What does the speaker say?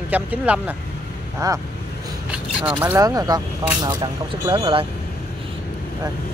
195 nè. Đó. Máy lớn rồi con nào cần công suất lớn rồi đây. Đây.